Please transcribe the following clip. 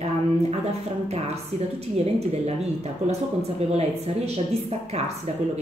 ad affrancarsi da tutti gli eventi della vita, con la sua consapevolezza riesce a distaccarsi da quello che